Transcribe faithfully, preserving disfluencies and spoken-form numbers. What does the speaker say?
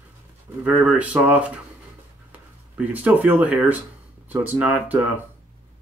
Very, very soft, but you can still feel the hairs, so it's not uh,